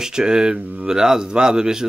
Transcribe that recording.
Raz, dwa,